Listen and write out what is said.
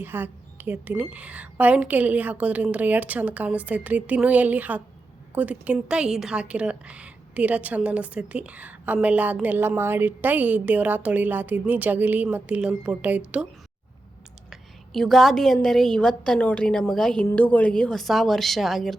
ಹಾಕ್ಯತೀನಿ. ಮಾವಿನಕಾಯಿ ಎಲೆ ಹಾಕೋದ್ರಿಂದ ಎಷ್ಟು ಚಂದ ಕಾಣಿಸ್ತೈತ್ರಿ. ತಿನ್ನು ಎಲೆ ಹಾಕೋದಕ್ಕಿಂತ ಇದು ಹಾಕಿರೋ ತೀರಾ ಚಂದ ಅನಿಸ್ತೈತಿ. ಆಮೇಲೆ ಅದನ್ನೆಲ್ಲ ಮಾಡಿಟ್ಟ ಈ ದೇವ್ರ ತೊಳಿಲಾತಿದ್ನಿ. ಜಗಲಿ ಮತ್ತು ಇಲ್ಲೊಂದು ಫೋಟೋ ಇತ್ತು. ಯುಗಾದಿ ಅಂದರೆ ಇವತ್ತು ನೋಡ್ರಿ, ನಮಗೆ ಹಿಂದೂಗಳಿಗೆ ಹೊಸ ವರ್ಷ ಆಗಿರ್ತೈತಿ.